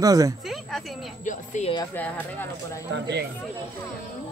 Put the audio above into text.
Entonces. Sí, así mismo. Yo ya fui a dejar regalo por ahí. También.